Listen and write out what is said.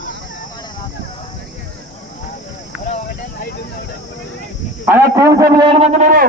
అలా టీం సభ్యులు 7 మంది మీరు.